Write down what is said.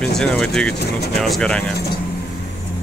Бензиновый двигатель внутреннего сгорания.